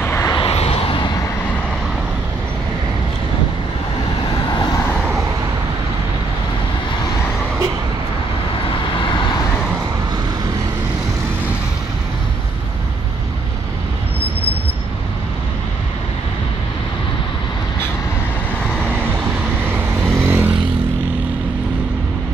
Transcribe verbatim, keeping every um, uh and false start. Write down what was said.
(no speech)